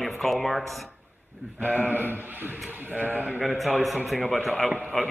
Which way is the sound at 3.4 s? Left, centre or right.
Centre.